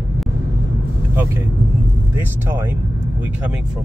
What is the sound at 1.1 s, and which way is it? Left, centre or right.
Speech, centre.